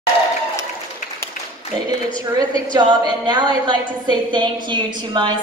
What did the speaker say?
They did a terrific job, and now I'd like to say thank you to my